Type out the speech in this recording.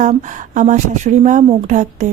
আমার শাশুড়ি মা মুখ ঢাকতেন।